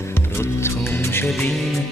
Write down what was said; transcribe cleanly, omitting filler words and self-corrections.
প্রথম সেদিন।